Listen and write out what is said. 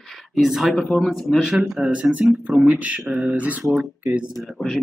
Is high performance inertial sensing, from which this work is originated.